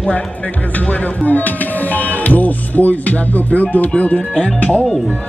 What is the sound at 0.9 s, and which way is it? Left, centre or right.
Speech, left.